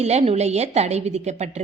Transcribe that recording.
நுழைய தடை விதிக்கப்பட்டிருக்கு.